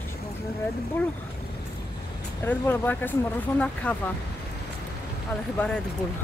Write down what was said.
Może Red Bull? Red Bull albo jakaś mrożona kawa. Ale chyba Red Bull.